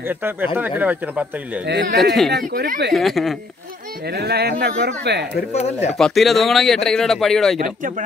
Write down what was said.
8.5 kilo വയ്ക്കണം, 10 kilo. 10 kilo തൂങ്ങണമെങ്കിൽ 8.5 കിലോയുടെ പടി കൂടെ വയ്ക്കണം.